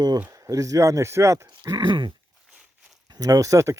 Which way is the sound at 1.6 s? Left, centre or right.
Right.